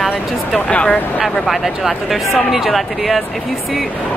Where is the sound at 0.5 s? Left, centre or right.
Left.